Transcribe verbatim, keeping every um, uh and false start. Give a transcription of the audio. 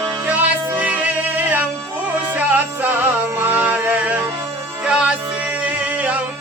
त्यासी अंकुशाचा मार, त्यासी.